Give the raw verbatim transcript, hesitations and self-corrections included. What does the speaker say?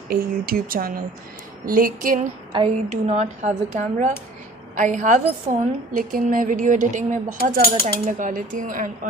a YouTube channel, लेकिन I do not have a camera. I have a phone, लेकिन मैं video editing में बहुत ज़्यादा टाइम लगा लेती हूँ एंड।